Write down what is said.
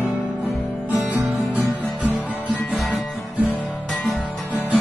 (no speech)